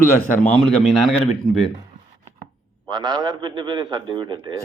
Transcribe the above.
కాదు సార్, మామూలుగా మీ నాన్నగారు పెట్టిన పేరు. మా నాన్నగారు పెట్టిన పేరే సార్ డేవిడ్ అంటే.